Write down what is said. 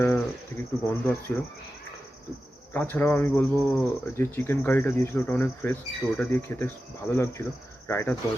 থেকে একটু গন্ধ আসছিলো। তো তাছাড়াও আমি বলবো যে চিকেন কারিটা দিয়েছিলো ওটা অনেক ফ্রেশ, তো ওটা দিয়ে খেতে ভালো লাগছিলো। রায়তার।